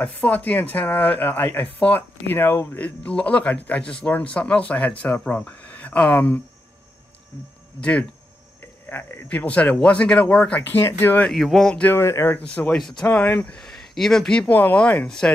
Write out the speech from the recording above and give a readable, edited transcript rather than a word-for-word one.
I fought the antenna. I fought, you know, look, I just learned something else I had set up wrong. Dude, people said it wasn't going to work. I can't do it. You won't do it. Eric, this is a waste of time. Even people online said,